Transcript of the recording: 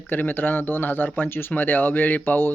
शेतकरी मित्रांनो, 2025मध्ये अवेळी पाऊस.